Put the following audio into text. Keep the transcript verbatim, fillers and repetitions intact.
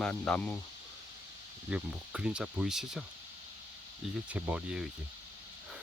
나무, 이게 뭐 그림자 보이시죠? 이게 제 머리예요, 이게.